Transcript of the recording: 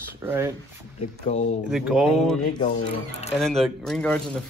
Right? The gold. The gold. Gold. And then the ring guards in the